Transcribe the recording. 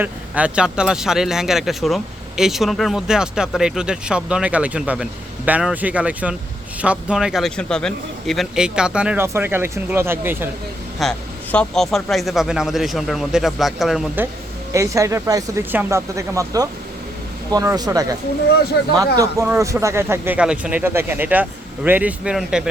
চারতলা শাড়ি লেহেঙ্গার একটা শোরুম। এই শোরুমটার মধ্যে আসতে আপনারা A to Z সব ধরনের কালেকশন পাবেন, বেনারসি কালেকশন, সব ধরনের কালেকশন পাবেন। ইভেন এই কাতানের অফারের কালেকশনগুলো থাকবে এই শাড়ি। হ্যাঁ, সব অফার প্রাইসে পাবেন আমাদের এই শোরুমটার মধ্যে। এটা ব্ল্যাক কালারের মধ্যে। এই শাড়িটার প্রাইসও দিচ্ছি আমরা আপনাদেরকে মাত্র 1500 টাকা। 1500 টাকা। মাত্র 1500 টাকায় থাকবে এই কালেকশন। এটা দেখেন, এটা রেডিশ মেরুন টাইপের।